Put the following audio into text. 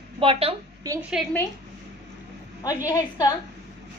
Bottom pink shade में और ये है इसका।